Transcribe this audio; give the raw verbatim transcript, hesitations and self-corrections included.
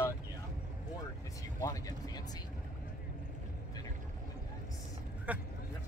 Uh, yeah. Or if you want to get fancy, dinner Windex.